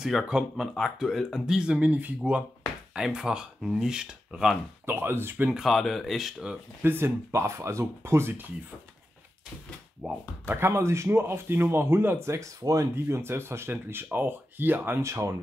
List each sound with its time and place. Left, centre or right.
0.2 s speech: centre
0.7 s speech: centre
1.4 s speech: centre
1.8 s speech: right
2.9 s speech: centre
4.8 s a man's voice: right
5.7 s speech: centre
6.8 s a man's voice: right
7.3 s speech: right
10.0 s speech: right
10.7 s a man's voice: right
12.3 s speech: right
12.9 s a man's voice: right
15.0 s speech: right